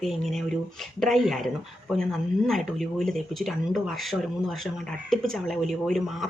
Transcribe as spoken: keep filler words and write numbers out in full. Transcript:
ഇങ്ങനെ ഒരു ഡ്രൈ ആയിരുന്നു. അപ്പോൾ ഞാൻ നന്നായിട്ട് ഒലിവ് ഓയിൽ തേപ്പിച്ചു. രണ്ട് വർഷം ഒരു മൂന്ന് വർഷം കൊണ്ട് അടുപ്പിച്ച് അവളെ ഒലിവ് ഓയിൽ മാത്രം.